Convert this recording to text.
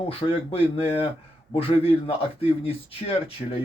Що якби не божевільна активність Черчилля,